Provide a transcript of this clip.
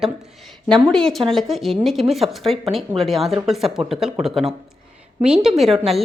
நம்முடைய சேனலுக்கு என்றைக்குமே சப்ஸ்கிரைப் பண்ணி உங்களுடைய ஆதரவுகள் சப்போர்ட்டுகள் கொடுக்கணும். மீண்டும் வேறொரு நல்ல